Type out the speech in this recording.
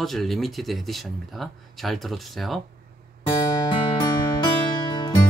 Limited Edition입니다. 잘 들어주세요.